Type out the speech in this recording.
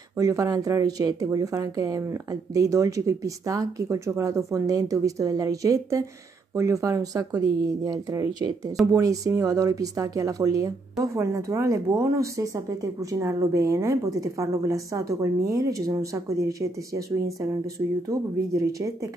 Voglio fare altre ricette, voglio fare anche dei dolci con i pistacchi, col cioccolato fondente, ho visto delle ricette. Voglio fare un sacco di altre ricette. Sono buonissimi, io adoro i pistacchi alla follia. Il tofu al naturale è buono se sapete cucinarlo bene, potete farlo glassato col miele, ci sono un sacco di ricette sia su Instagram che su YouTube, video ricette.